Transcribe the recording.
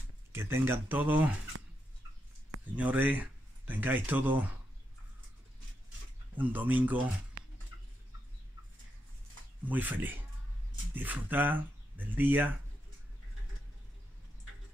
Que tengan todos, señores, tengáis todos un domingo muy feliz. Disfrutad del día.